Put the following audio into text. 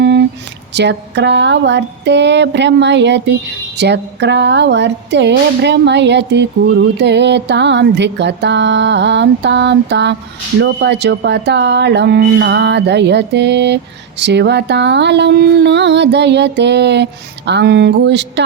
చక్రావర్తే భ్రమయతి చక్రావర్తే భ్రమయతి కురుతే తాం ధికతాం తాం తాం లుపచుపతాళం నాదయతే శివతాళం నాదయతే. అంగుష్ట.